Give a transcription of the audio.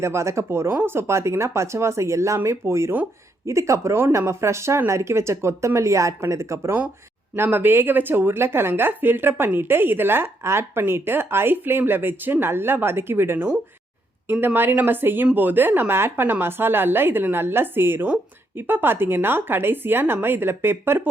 இதை வதக்க போகிறோம். ஸோ பார்த்தீங்கன்னா பச்சை வாசம் எல்லாமே போயிடும். இதுக்கப்புறம் நம்ம ஃப்ரெஷ்ஷாக நறுக்கி வச்ச கொத்தமல்லியை ஆட் பண்ணதுக்கப்புறம் நம்ம வேக வச்ச உருளைக்கிழங்க ஃபில்டர் பண்ணிவிட்டு இதில் ஆட் பண்ணிவிட்டு ஹை ஃப்ளேமில் வச்சு நல்லா வதக்கி விடணும். இந்த மாதிரி நம்ம செய்யும்போது நம்ம ஆட் பண்ண மசாலாவில் இதில் நல்லா சேரும். இப்போ பார்த்தீங்கன்னா கடைசியாக நம்ம இதில் பெப்பர்.